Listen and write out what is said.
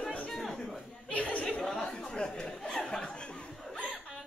ましょう。